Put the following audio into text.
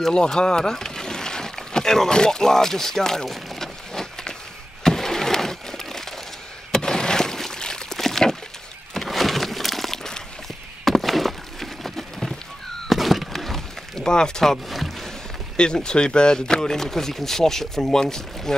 A lot harder and on a lot larger scale. The bathtub isn't too bad to do it in because you can slosh it from one,